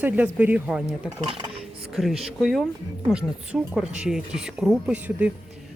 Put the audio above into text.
Це для зберігання також з кришкою. Можна цукор чи якісь крупи сюди.